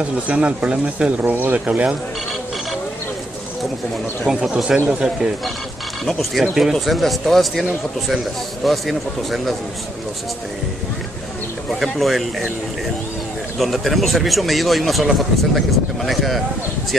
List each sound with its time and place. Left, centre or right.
0.3 s speech: centre
4.3 s speech: centre
6.0 s speech: centre
8.6 s speech: centre
11.8 s speech: centre
13.6 s speech: centre